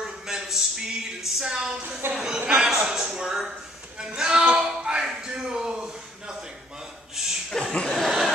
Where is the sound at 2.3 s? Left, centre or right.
Right.